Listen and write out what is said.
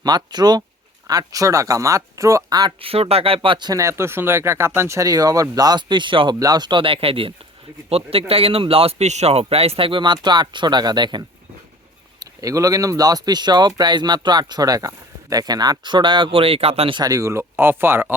মাত্র 800 টাকা, মাত্র 800 টাকায় পাচ্ছেন এত সুন্দর একটা কাতান শাড়ি, আবার ব্লাউজ পিস সহ। ব্লাউজটাও দেখাই দিন, প্রত্যেকটা কিন্তু ব্লাউজ পিস সহ, প্রাইস থাকবে মাত্র 800 টাকা। দেখেন এগুলো কিন্তু ব্লাউজ পিস সহ, প্রাইস মাত্র 800 টাকা। দেখেন 800 টাকা করে এই কাতান শাড়িগুলো অফার।